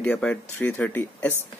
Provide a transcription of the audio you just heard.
IdeaPad 330S.